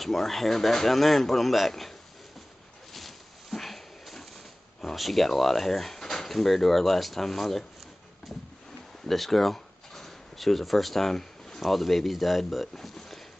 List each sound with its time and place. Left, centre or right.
0.0 s speech: centre
2.9 s a sound: centre
4.9 s speech: centre
9.0 s speech: centre